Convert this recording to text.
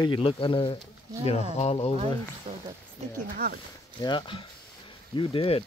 You look under, you know, all over. I saw that sticking out. Yeah, you did.